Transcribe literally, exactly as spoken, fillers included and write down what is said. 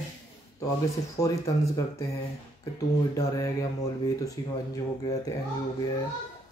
तो आगे से फौरी तंज करते हैं कि तू एडा रह गया मौलवी, तुसी इंज हो गया ते इंज हो गया।